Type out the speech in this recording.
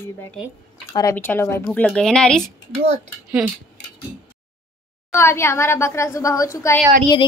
बैठे और अभी चलो भाई, भूख लग गई है ना हरीश? बहुत। तो अभी हमारा बकरा ज़िबह हो चुका है और ये।